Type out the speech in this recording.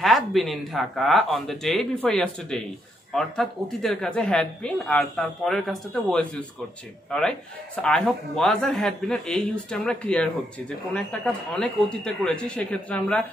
Had been in Dhaka on the day before yesterday. অর্থাৎ অতীতের কাজে had been আর তার পরের কাজটাতে ওয়াজ ইউজ করছি। Alright, so I hope was R had been এর এই ইউজটা আমরা ক্লিয়ার হচ্ছি যে কোনো একটা কাজ অনেক অতীতে করেছি, সেক্ষেত্রে আমরা।